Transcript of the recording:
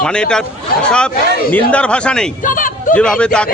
মানে এটার ভাষা নিন্দার ভাষা নেই, যেভাবে তাকে।